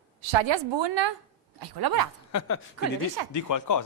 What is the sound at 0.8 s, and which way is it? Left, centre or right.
Speech, right.